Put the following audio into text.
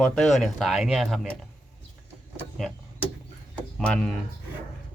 มอเตอร์เนี่ยสายเนี่ยครับเนี่ย มัน